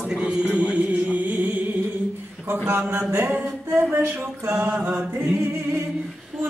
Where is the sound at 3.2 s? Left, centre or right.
Right.